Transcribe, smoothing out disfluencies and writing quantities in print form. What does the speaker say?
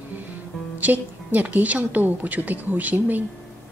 Trích Nhật ký trong tù của Chủ tịch Hồ Chí Minh.